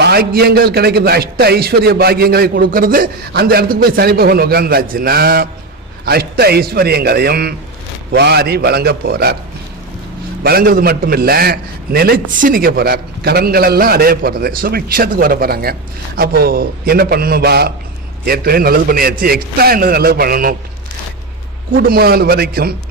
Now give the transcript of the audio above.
பாக்கியங்கள் கிடைக்கிறது, அஷ்ட ஐஸ்வர்ய பாக்கியங்களை கொடுக்கறது. அந்த இடத்துக்கு போய் சனி பகவான் உட்கார்ந்தாச்சுன்னா அஷ்ட ஐஸ்வர்யங்களையும் வாரி வழங்க போறார். வழங்குறது மட்டும் இல்லை, நிலைச்சு நிற்க போறார். கடன்களெல்லாம் அடைய போறது, சுபிக்ஷத்துக்கு வர போறாங்க. அப்போ என்ன பண்ணணும்? வா, ஏற்கனவே நல்லது பண்ணியாச்சு, எக்ஸ்ட்ரா என்னது நல்லது பண்ணணும்? கூடுமான வரைக்கும்.